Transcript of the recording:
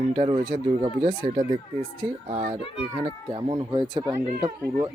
থিমটা রয়েছে দুর্গাপূজা, সেটা দেখতে এসেছি। আর এখানে কেমন হয়েছে প্যান্ডেলটা পুরো।